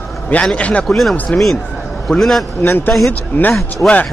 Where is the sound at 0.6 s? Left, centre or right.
Centre.